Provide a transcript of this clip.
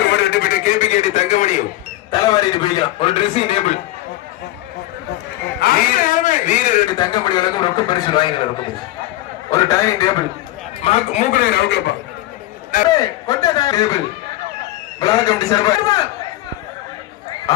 மாடு வெட்டி போயிட்டு கேபி கேடி தங்கமணி தலைவாரிட்டு போய்க்கலாம். ஒரு ட்ரெஸ்ஸிங் டேபிள். வீரர் தங்கமணி வழங்கும் ரொக்க பரிசு வாங்கிக்கலாம். ரொக்க பரிசு. ஒரு dining table. மூக்கணை அவுக்கலப்பா. Table black committee சிறப்பா.